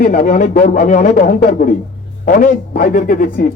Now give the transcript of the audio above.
আমি অনেক গর্ব, আমি অনেক অহংকার করি, অনেক ভাইদেরকে দেখছি।